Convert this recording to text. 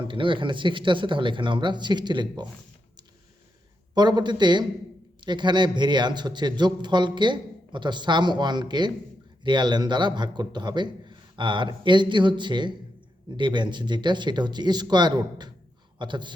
Continue. এখানে 60 আছে, তাহলে এখানে আমরা 60 লিখব। পরবর্তীতে এখানে ভেরিয়ান্স হচ্ছে যোগফলকে অর্থাৎ সাম ওয়ানকে রিয়াল লেন্থ দ্বারা ভাগ করতে হবে। আর এসডি হচ্ছে ডিভেন্স যেটা, সেটা হচ্ছে স্কোয়ার রুট, অর্থাৎ।